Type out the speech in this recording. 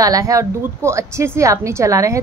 डाला है और दूध को अच्छे से आपने चलाना है।